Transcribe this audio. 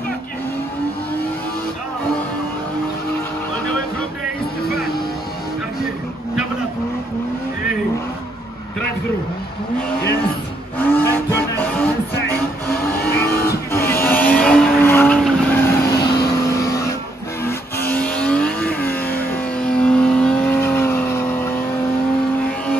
All the way from the east, double up. Hey, drive through. Yes. McDonald's side.